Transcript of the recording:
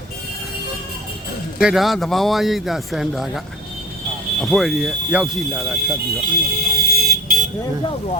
ကဲဒါသဘာဝရိပ်သာစင်တာကအဖွဲ့တွေရောက်ရှိလာတာထပ်ပြီးတော့ ဘယ်ရောက်သွား။